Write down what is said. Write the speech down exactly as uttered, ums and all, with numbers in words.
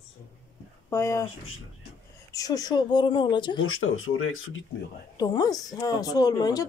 Bayağı. Açmışlar ya. Şu şu boru ne olacak? Boşta olsa oraya su gitmiyor galiba. Donmaz. Ha, su olmayınca.